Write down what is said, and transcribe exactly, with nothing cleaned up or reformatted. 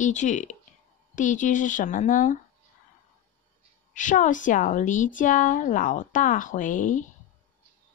一句，第一句是什么呢？少小离家老大回。